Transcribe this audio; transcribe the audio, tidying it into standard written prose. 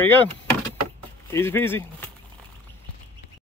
There you go. Easy peasy.